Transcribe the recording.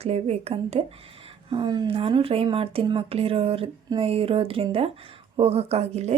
ಹೋಗಲೇಬೇಕಂತೆ. ನಾನು ಟ್ರೈ ಮಾಡ್ತೀನಿ, ಮಕ್ಕಳಿರೋದ್ರಿಂದ ಹೋಗೋಕ್ಕಾಗಿಲ್ಲ.